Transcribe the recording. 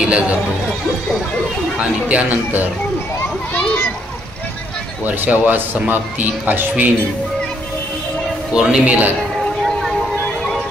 केला जातो आणि त्यानंतर वर्षावास समाप्ती अश्विन पौर्णिमेला.